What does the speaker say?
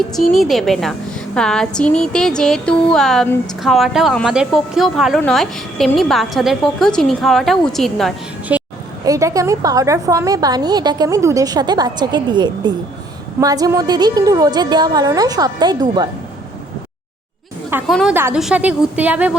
চিনি দেবে না। চিনিতে যেহেতু খাওয়াটাও আমাদের পক্ষেও ভালো নয়, তেমনি বাচ্চাদের পক্ষেও চিনি খাওয়াটা উচিত নয়। এইটাকে আমি পাউডার ফর্মে বানিয়ে এটাকে আমি দুধের সাথে বাচ্চাকে দিয়ে দিই, মাঝে মধ্যে দিই, কিন্তু রোজের দেওয়া ভালো নয়, সপ্তাহে দুবার। এখনও দাদুর সাথে ঘুরতে যাবে।